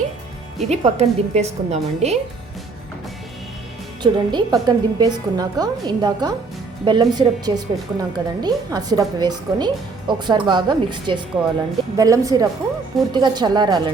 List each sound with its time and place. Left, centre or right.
0.7 s a woman's voice: right
4.0 s a woman's voice: centre